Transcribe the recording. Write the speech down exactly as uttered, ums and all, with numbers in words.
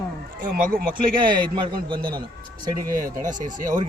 ಮಗು ಮಕ್ಕಳಿಗೆ ಇದು ಮಾಡ್ಕೊಂಡು ಬಂದೆ ನಾನು, ಸೈಡಿಗೆ ದಡ ಸೇರಿಸಿ ಅವ್ರಿಗೆ.